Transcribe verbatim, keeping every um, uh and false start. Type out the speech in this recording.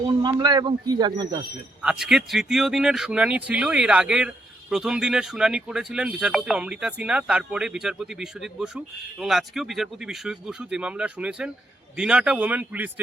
কোন মামলা এবং কি জাজমেন্ট আসলে? আজকে তৃতীয় দিনের শুনানি ছিল। এর আগের প্রথম দিনের শুনানি করেছিলেন বিচারপতি অমৃতা সিনহা, তারপরে বিচারপতি বিশ্বজিৎ বসু এবং আজকেও বিচারপতি বিশ্বজিৎ বসু যে মামলা শুনেছেন, দিনহাটা ওমেন পুলিশ।